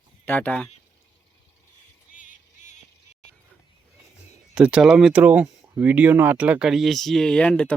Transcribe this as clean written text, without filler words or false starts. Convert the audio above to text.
ટાટા. તો ચલો મિત્રો, વિડીયોનો આટલા કરીએ છીએ એન્ડ.